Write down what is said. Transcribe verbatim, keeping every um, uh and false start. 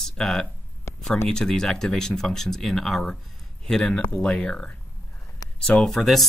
uh, from each of these activation functions in our hidden layer. So for this